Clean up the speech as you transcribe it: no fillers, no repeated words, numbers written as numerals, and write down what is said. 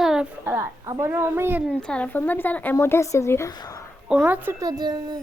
Abone olma yerinin tarafında bir tane emotes yazıyor. Ona tıkladığınız.